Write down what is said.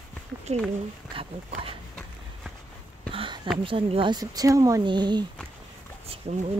흙길로 가볼 거야. 남선 유아숲 체험원이 지금 문